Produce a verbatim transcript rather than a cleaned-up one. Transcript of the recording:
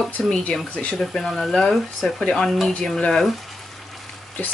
Up to medium because it should have been on a low, so put it on medium low. Just